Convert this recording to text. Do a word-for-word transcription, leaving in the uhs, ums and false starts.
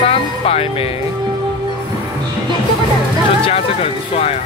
三百枚，就加这个很帅啊。